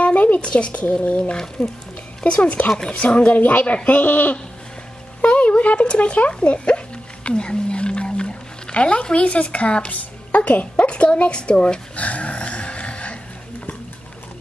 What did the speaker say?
Maybe it's just candy, you know. This one's catnip, so I'm gonna be hyper. Hey, what happened to my catnip? Yum, yum, yum, yum. I like Reese's Cups. Okay, let's go next door.